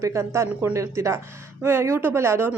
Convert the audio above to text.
ಬೇಕಂತ ಅಂದ್ಕೊಂಡಿರ್ತೀರ. ಯೂಟ್ಯೂಬಲ್ಲಿ ಯಾವುದೋ ಒಂದು.